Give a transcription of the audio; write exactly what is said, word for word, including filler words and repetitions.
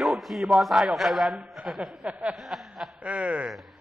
ลูกขี่มอไซค์ออกไปแว้น เออ